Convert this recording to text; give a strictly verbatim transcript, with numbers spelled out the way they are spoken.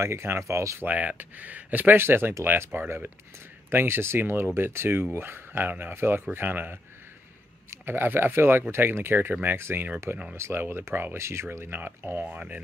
Like it kind of falls flat, especially I think the last part of it. Things just seem a little bit too, I don't know, I feel like we're kind of, I, I feel like we're taking the character of Maxine and we're putting her on this level that probably she's really not on. And